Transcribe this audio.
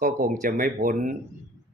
ก็คงจะไม่พ้น